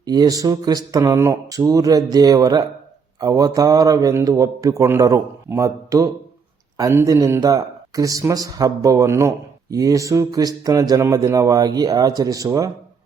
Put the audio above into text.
ಯೇಸುಕ್ರಿಸ್ತನನ್ನು ಸೂರ್ಯದೇವರ ಅವತಾರವೆಂದು ಒಪ್ಪಿಕೊಂಡರು ಮತ್ತು ಅಂದಿನಿಂದ ಕ್ರಿಸ್ಮಸ್ ಹಬ್ಬವನ್ನು ಯೇಸುಕ್ರಿಸ್ತನ ಜನ್ಮದಿನವಾಗಿ ಆಚರಿಸುವ.